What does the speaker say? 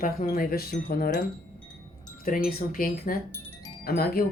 Pachną najwyższym honorem, które nie są piękne, a magią.